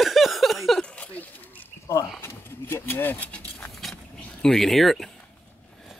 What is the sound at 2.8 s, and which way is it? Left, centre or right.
Speech, left.